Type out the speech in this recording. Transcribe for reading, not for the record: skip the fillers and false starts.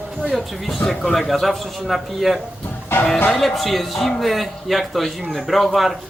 No i oczywiście kolega zawsze się napije. Najlepszy jest zimny, jak to zimny browar.